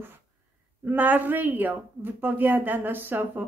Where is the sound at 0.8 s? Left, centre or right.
Right.